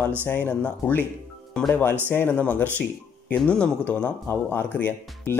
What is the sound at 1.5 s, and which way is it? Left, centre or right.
Speech, centre.